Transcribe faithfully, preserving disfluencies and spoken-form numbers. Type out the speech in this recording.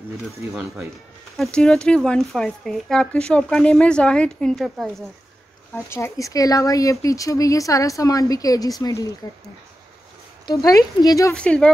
Zero three one five. Zero three one five पे। आपकी shop का नेम है जाहिद इंटरप्राइज़र। अच्छा, इसके अलावा ये पीछे भी ये सारा सामान भी केजीस में डील करते हैं। तो भाई ये जो सिल्वर।